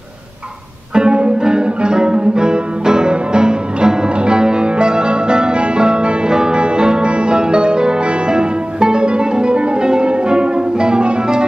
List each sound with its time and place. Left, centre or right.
0.9 s music: right